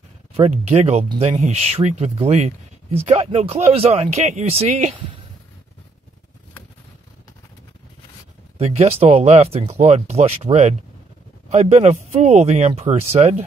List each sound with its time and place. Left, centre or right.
0.3 s speech: right
8.5 s speech: right